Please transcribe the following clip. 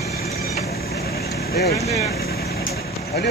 Evet. Alo.